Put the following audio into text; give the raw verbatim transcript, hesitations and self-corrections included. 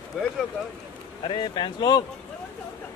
अरे फैंस लोग।